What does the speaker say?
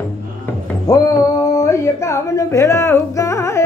હો 51 ભેળા હુકા.